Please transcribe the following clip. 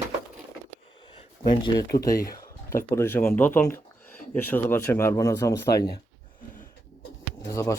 Będzie tutaj, tak podejrzewam, dotąd. Jeszcze zobaczymy, albo na całą stajnię. Zobaczymy.